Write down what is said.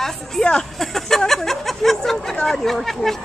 Yeah, exactly. You're so God, you are cute.